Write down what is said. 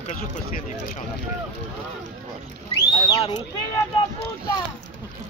Căzut pe el din greșeală. Hai, Varu! Filho da puta!